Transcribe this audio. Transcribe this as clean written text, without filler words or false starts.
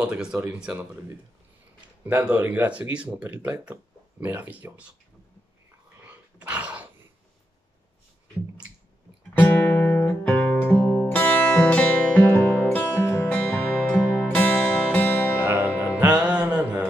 Volta che sto riniziando a fare il video. Intanto ringrazio Gizmo per il plettro meraviglioso. Ah. Na na na na.